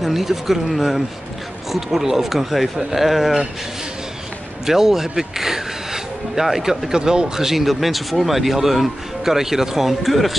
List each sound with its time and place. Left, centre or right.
0.0 s speech: centre
4.6 s speech: centre
7.0 s speech: right
7.3 s speech: centre